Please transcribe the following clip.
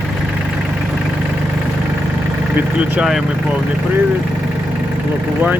Підключаємо повний привід, блокування.